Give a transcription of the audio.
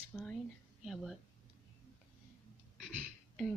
Fine. Yeah, but.